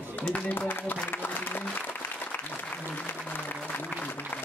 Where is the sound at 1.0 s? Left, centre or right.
Left.